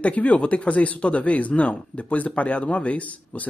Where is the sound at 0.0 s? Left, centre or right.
Left.